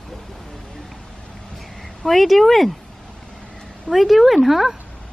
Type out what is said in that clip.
What are you doing? What are you doing, huh?